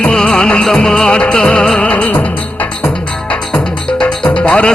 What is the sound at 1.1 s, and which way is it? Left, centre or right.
Music, left.